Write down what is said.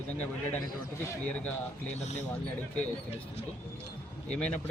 విధంగా వెళ్ళాడు అనేటువంటిది క్లియర్గా క్లీనర్ని వాళ్ళని అడిగితే తెలుస్తుంది. ఏమైనప్పటికీ.